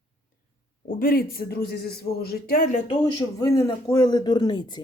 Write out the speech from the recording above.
Уберіть це, друзі, зі свого життя для того, щоб ви не накоїли дурниці.